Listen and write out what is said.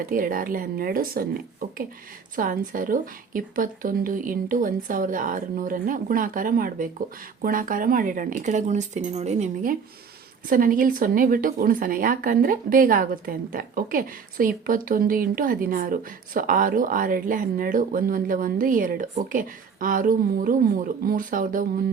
2 Harley 12, 0. Okay, so answer 21 into 1600ನ್ನು ಗುಣಾಕಾರ ಮಾಡಬೇಕು. ಗುಣಾಕಾರ ಮಾಡಿಡೋಣ. ಈ ಕಡೆ ಗುಣಿಸ್ತೀನಿ ನೋಡಿ ನಿಮಗೆ. ಸೊ ನನಗೆ ಇಲ್ಲಿ 0 ಬಿಟ್ಟು ಗುಣಿಸೋಣ, ಯಾಕಂದರೆ ಬೇಗ ಆಗುತ್ತೆ ಅಂತ. Okay, so 21 into 16. So 6 ಆರೆಡ್ಲೆ 12, ಒಂದು ಒಂದ್ಲೆ ಒಂದು, ಎರಡು. ಓಕೆ, 6 3 3, 3300.